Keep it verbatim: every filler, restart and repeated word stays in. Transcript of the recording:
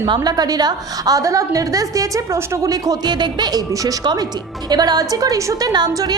মামলাকারীরা। আদালত নির্দেশ দিয়েছে, প্রশ্নগুলি খতিয়ে দেখবে এই বিশেষ কমিটি। এবার আরজিকর ইস্যুতে নাম জড়িয়ে।